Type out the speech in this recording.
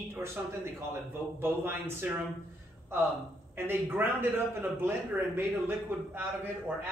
Or something. They call it bovine serum. And they ground it up in a blender and made a liquid out of it, or